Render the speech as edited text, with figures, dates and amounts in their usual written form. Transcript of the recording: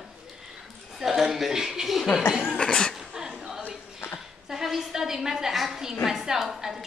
So, And then me. And Ollie. So having studied method acting myself at